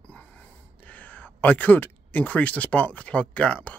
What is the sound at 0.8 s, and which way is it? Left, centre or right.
Speech, left.